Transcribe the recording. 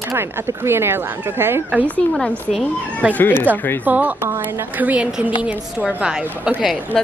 Time at the Korean Air Lounge, okay? Are you seeing what I'm seeing? Like, it's a full-on Korean convenience store vibe. Okay,